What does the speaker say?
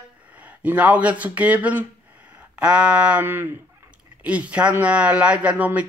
in Auge zu geben. Ich kann leider nur mit